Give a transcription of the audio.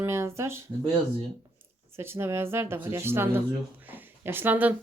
Beyazlar. Ne beyaz ya? Saçında beyazlar da var. Yaşlandın. Saçımda beyaz yok. Yaşlandın.